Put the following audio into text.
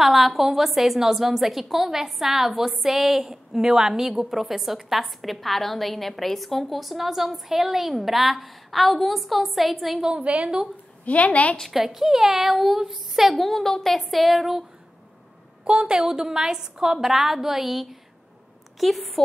Falar com vocês, nós vamos aqui conversar, você, meu amigo professor que está se preparando aí, né, para esse concurso, nós vamos relembrar alguns conceitos envolvendo genética, que é o segundo ou terceiro conteúdo mais cobrado aí, que